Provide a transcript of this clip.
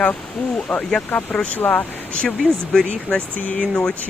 Яка пройшла, щоб він зберіг нас цієї ночі.